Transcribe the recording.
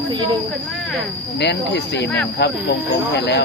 เน้นที่ 41 ครับ วงกลมให้แล้ว